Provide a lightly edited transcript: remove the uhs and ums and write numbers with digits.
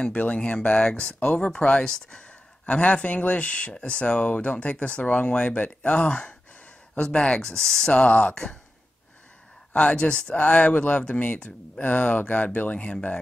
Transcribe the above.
Billingham bags, overpriced. I'm half English, so don't take this the wrong way, but oh, those bags suck. I would love to meet, oh God, Billingham bags.